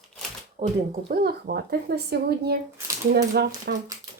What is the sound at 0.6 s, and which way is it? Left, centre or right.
Speech, right.